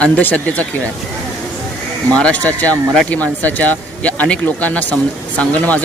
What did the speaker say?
अंधश्रद्धेचा खेळ आहे. महाराष्ट्राच्या मराठी माणसाच्या या अनेक लोकांना सांगणं माझं.